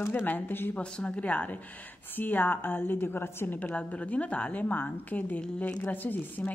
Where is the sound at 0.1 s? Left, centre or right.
Left.